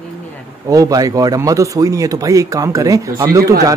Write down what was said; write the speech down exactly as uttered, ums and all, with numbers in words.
ओ भाई गॉड, अम्मा तो सोई नहीं है। तो भाई एक काम करें, हम लोग तो जा।